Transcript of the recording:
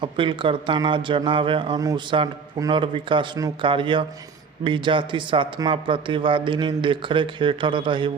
અપીલકર્તાના જણાવ્યા અનુસાર પુનર્વિકાસનું કાર્ય બીજાથી સાતમા પ્રતિવાદીની દેખરેખ હેઠળ રહેવું.